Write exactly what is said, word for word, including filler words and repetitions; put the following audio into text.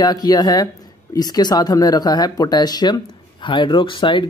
क्या किया है, इसके साथ हमने रखा है पोटेशियम हाइड्रोक्साइड।